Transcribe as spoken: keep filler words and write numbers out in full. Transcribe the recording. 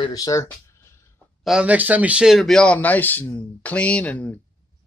Sir. Uh, next time you see it, it'll be all nice and clean and.